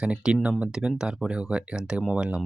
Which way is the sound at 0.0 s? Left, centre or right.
Centre.